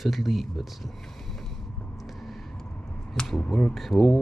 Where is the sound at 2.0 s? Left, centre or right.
Centre.